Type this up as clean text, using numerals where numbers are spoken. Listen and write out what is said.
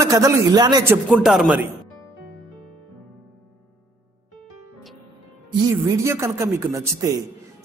కథలు ఇలానే చెప్పుకుంటారు మరి. ఈ వీడియో కనుక మీకు నచ్చితే